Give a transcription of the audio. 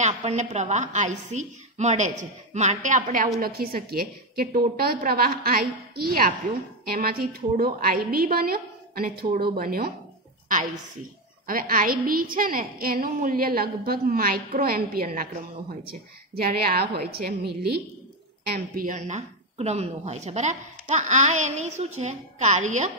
આપણને પ્રવાહ આઈસી મળે છે. માટે આપણે આવું લખી શકીએ કે ટોટલ પ્રવાહ આઈ આપ્યો, એમાંથી થોડો આઈબી બન્યો અને થોડો બન્યો આઈસી. હવે આઈબી છે ને, એનું મૂલ્ય લગભગ માઇક્રો એમ્પિયરના ક્રમનું હોય છે, જ્યારે આ હોય છે મિલી એમ્પિયરના ક્રમનું હોય છે, બરાબર? તો આ એની શું છે? કાર્ય.